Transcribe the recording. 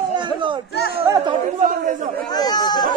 13 मात्रै रहेछ।